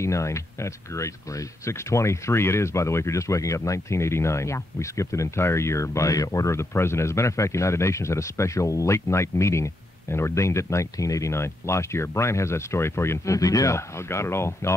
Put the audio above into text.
That's great. Great. 6:23 it is, by the way, if you're just waking up, 1989. Yeah. We skipped an entire year by order of the president. As a matter of fact, the United Nations had a special late-night meeting and ordained it 1989 last year. Brian has that story for you in full detail. Yeah, I got it all.